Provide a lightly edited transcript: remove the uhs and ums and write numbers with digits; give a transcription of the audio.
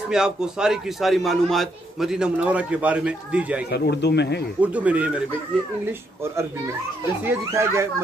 इसमें आपको सारी की सारी मालूमात मदीना मुनव्वरा के बारे में दी जाएगी। सर उर्दू में है ये? उर्दू में नहीं है मेरे भाई, ये इंग्लिश और अरबी में है। जैसे ये दिखाया गया है।